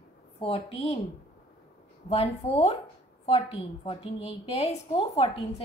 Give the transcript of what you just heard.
14, 1 4 14, 14 यहीं पे है, इसको 14 से।